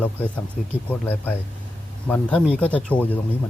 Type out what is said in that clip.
เราเคยสั่งซื้อ gift code อะไรไป มันถ้ามีก็จะโชว์อยู่ตรงนี้เหมือน